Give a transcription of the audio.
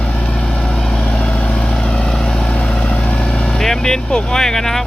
เตรียมดินปลูกอ้อยกันนะครับ